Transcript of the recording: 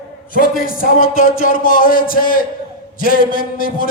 সতীশ সামন্ত জন্ম হয়েছে, যে মেদিনীপুরে।